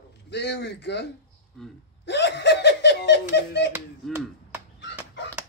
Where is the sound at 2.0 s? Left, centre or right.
Left.